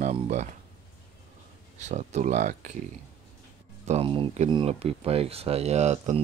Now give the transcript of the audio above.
Nambah satu lagi, atau mungkin lebih baik saya.